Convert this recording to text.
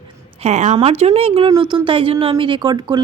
হ্যাঁ, আমার জন্য এগুলো নতুন, তাই জন্য আমি রেকর্ড করলাম।